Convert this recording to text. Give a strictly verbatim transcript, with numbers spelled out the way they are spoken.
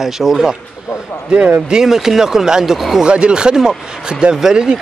حاجة والله. ديما كناكل مع عندك، كون غادي للخدمة خدام في بلدي.